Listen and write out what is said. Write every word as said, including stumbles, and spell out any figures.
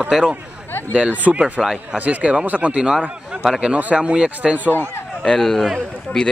Portero del Superfly. Así es que vamos a continuar para que no sea muy extenso el video.